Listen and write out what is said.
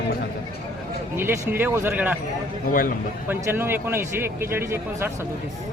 Nilesh Nile, Ozarkheda. Mobile number? 9579415937.